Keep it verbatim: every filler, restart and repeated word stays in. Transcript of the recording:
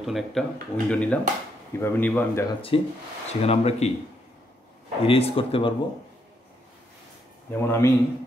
নতুন একটা উইন্ডো নিলাম। কীভাবে নিব আমি দেখাচ্ছি। সেখানে আমরা কি ইরেজ করতে পারবো। যেমন আমি।